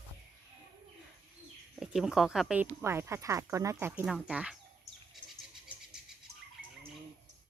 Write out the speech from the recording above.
จิมขอค่ะไปไหว้พระธาตุก่อนนะจ๊ะพี่น้องจ๋า